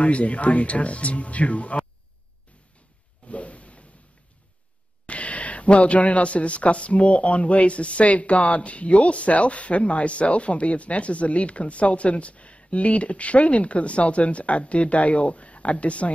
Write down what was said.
Using the internet. Well, joining us to discuss more on ways to safeguard yourself and myself on the internet is the lead training consultant, Adedayo Adesanya.